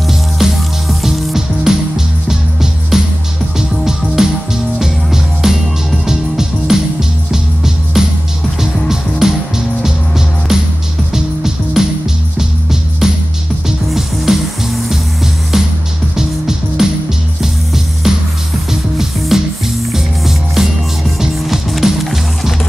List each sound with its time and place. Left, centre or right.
0.1 s music: centre
1.3 s music: centre
13.0 s music: centre
15.5 s music: centre
18.1 s music: centre